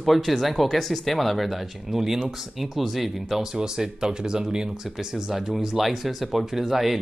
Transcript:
Pode utilizar em qualquer sistema, na verdade, no Linux inclusive. Então, se você está utilizando o Linux e precisar de um slicer, você pode utilizar ele.